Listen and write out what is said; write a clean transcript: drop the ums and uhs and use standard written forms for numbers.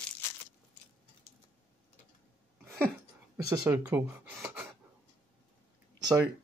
This is so cool. So